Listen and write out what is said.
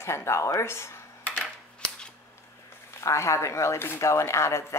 $10. I haven't really been going out of the